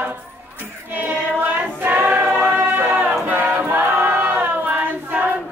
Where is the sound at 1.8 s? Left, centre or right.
Right.